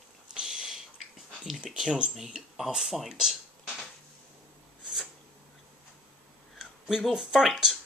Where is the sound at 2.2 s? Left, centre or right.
Centre.